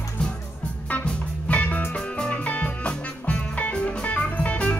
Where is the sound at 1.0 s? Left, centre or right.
Left.